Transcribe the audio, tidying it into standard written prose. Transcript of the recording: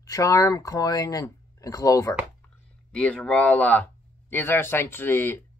Charm, Coin, and Clover. These are all, these are essentially